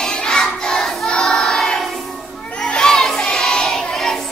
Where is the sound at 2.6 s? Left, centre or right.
Centre.